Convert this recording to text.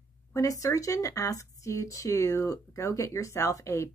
When a surgeon asks you to go get yourself a